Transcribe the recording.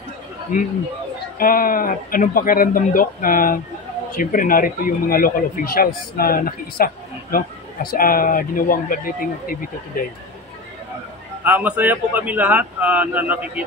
Anong pakiramdam, Doc, na siyempre narito yung mga local officials na nakiisa, no, as ginawang bloodletting activity today? Masaya po kami lahat na nakikita.